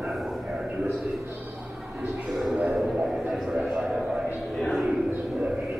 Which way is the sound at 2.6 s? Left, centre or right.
Centre.